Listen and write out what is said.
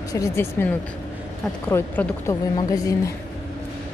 Через 10 минут откроют продуктовые магазины.